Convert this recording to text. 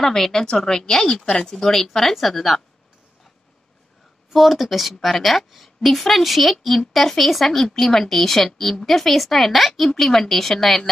நம்ம என்னன்னு சொல்றோம் இங்க? இன்ஃபரன்ஸ். இதோட இன்ஃபரன்ஸ் அதுதான். ஃபோர்த் கொஸ்டின் பாருங்க. Differentiate interface and implementation. இன்டர்ஃபேஸ்னா என்ன, இம்ப்ளிமெண்டேஷன்னா என்ன?